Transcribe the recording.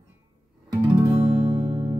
(no speech)